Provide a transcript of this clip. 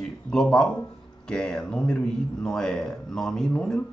Global, que é número e não é nome e número.